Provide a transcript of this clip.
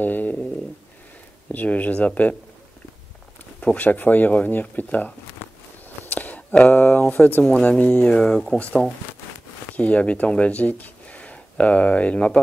Et je zappais pour chaque fois y revenir plus tard. En fait, c'est mon ami Constant qui habite en Belgique. Il m'a